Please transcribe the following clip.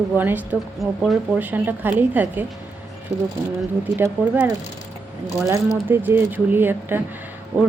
গণেশ তো ওপরের পোর্শনটা খালিই থাকে, শুধু ধুতিটা পরবে আর গলার মধ্যে যে ঝুলিয়ে একটা।